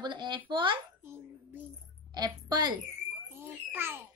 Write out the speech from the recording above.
बोलो A for apple.